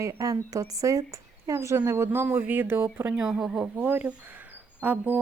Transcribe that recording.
Ентоцит. Я вже не в одному відео про нього говорю. Або